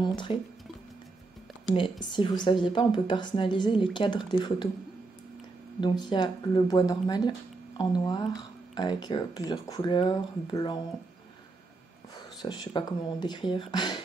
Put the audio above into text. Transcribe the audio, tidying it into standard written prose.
Montrer. Mais si vous saviez pas, on peut personnaliser les cadres des photos. Donc il y a le bois normal en noir avec plusieurs couleurs, blanc, ça je sais pas comment décrire.